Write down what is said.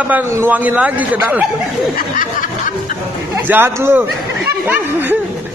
Apa nuangin lagi ke dalam? Jahat lu.